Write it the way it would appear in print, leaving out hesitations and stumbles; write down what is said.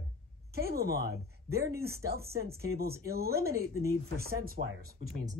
CableMod. Their new Stealth Sense cables eliminate the need for sense wires, which means